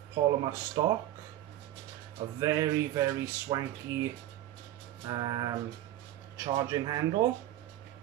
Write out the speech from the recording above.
Polymer stock, a very, very swanky charging handle.